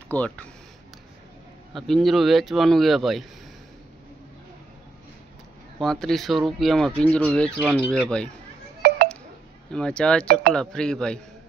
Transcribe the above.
રાજકોટ. આ પિંજરું વેચવાનું છે ભાઈ. 3500 રૂપિયામાં પિંજરું વેચવાનું છે ભાઈ. એમાં ચાર ચકલા ફ્રી ભાઈ.